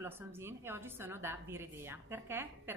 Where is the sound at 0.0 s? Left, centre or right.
Centre.